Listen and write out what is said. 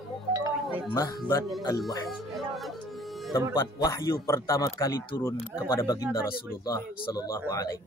Mahbat al-Wahyu, tempat wahyu pertama kali turun kepada baginda Rasulullah Sallallahu Alaihi.